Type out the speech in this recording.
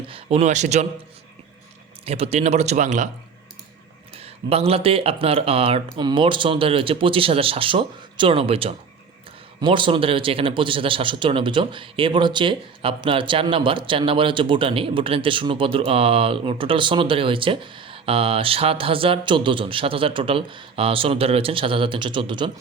79 জন। এরপর 3 নম্বর হচ্ছে বাংলা। বাংলাতে আপনার মোট সনদধারী রয়েছে 25,794 জন। মোট সনদধারী হচ্ছে এখানে 25,794 জন। এরপর হচ্ছে আপনার 4 নাম্বার হচ্ছে ভুটানি। ভুটানিতে শূন্যপদ টোটাল সনদধারী হয়েছে 7,014 জন। 7,000 টোটাল সনদধারী রয়েছেন 7,314 জন।